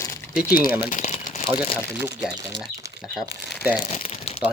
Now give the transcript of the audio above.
ที่จริงอ่ะมันเขาจะทำเป็นลูกใหญ่กันนะครับ แต่ตอน